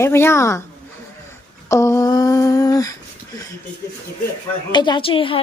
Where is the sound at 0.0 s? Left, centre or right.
Centre.